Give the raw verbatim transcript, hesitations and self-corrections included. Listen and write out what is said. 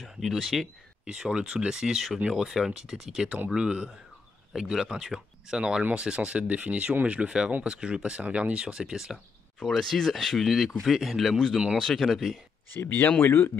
du dossier. Et sur le dessous de l'assise, je suis venu refaire une petite étiquette en bleu euh, avec de la peinture. Ça, normalement, c'est censé être définition, mais je le fais avant parce que je vais passer un vernis sur ces pièces-là. Pour l'assise, je suis venu découper de la mousse de mon ancien canapé. C'est bien moelleux,